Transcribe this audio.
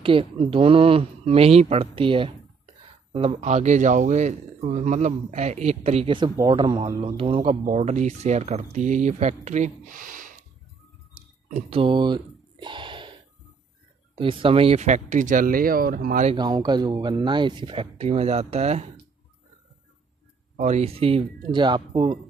के दोनों में ही पड़ती है। मतलब आगे जाओगे, मतलब एक तरीके से बॉर्डर मान लो, दोनों का बॉर्डर ही शेयर करती है ये फैक्ट्री। तो इस समय ये फैक्ट्री चल रही है और हमारे गांव का जो गन्ना है इसी फैक्ट्री में जाता है। और इसी जो आपको।